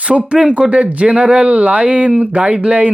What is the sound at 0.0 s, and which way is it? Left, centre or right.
Speech, right.